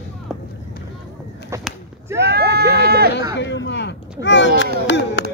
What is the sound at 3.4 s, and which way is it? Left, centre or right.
Speech, left.